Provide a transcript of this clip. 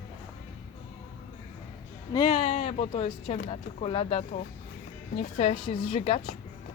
Nie, bo to jest ciemna czekolada, to nie chcę się zżygać.